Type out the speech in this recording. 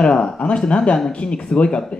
らあの人なんであんな筋肉すごいかって。